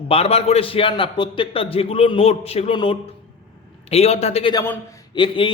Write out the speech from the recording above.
বারবার করে শেয়ার না, প্রত্যেকটা যেগুলো নোট সেগুলো নোট। এই অধ্যায় থেকে যেমন এই।